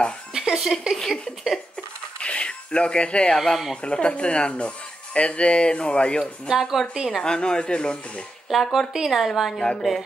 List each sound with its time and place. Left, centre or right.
0.3 s music: centre
0.9 s speech: centre
2.1 s a sound: centre
3.3 s a woman's voice: centre
3.8 s speech: centre
6.4 s a woman's voice: centre
7.2 s speech: centre
8.7 s a woman's voice: centre